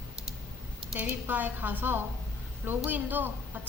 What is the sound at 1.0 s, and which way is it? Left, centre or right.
A woman's voice, right.